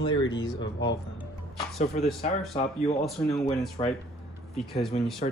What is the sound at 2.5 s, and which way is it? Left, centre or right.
Speech, left.